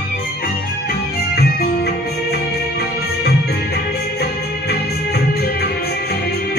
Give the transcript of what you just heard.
(no speech)